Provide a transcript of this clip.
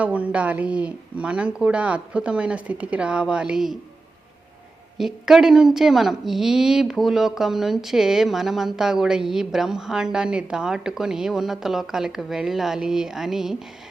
ఉండాలి, మనం కూడా అద్భుతమైన స్థితికి రావాలి. ఇక్కడి నుంచే మనం ఈ భూలోకం నుంచే మనమంతా కూడా ఈ బ్రహ్మాండాన్ని దాటుకొని ఉన్నత లోకాలకు వెళ్ళాలి అని.